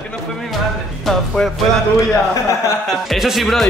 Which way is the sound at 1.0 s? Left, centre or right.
Centre.